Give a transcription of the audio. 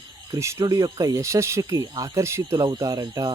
కృష్ణుడి యొక్క యశస్సుకి ఆకర్షితులవుతారంట.